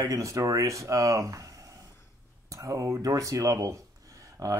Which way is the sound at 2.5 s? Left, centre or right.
Right.